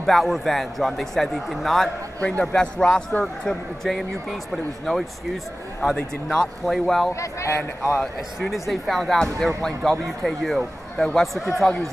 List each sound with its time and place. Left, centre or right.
0.0 s a man's voice: centre
2.1 s a man's voice: left; by 7.1 s centre
7.2 s speech: left
8.0 s a man's voice: centre